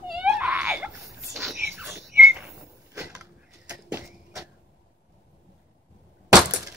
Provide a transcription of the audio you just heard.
Yes! Yes! Yes!